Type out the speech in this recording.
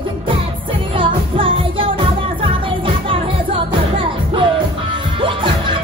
In that city of play, you know there's zombies got their hands off the back. We